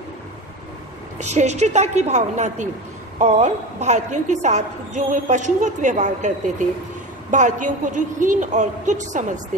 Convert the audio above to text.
श्रेष्ठता की भावना थी और भारतीयों के साथ जो वे पशुवत व्यवहार करते थे, भारतीयों को जो हीन और तुच्छ समझते।